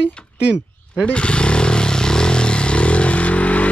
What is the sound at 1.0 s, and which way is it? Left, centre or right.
Motorcycle, left.